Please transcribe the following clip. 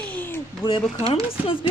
Buraya bakar mısınız? Bir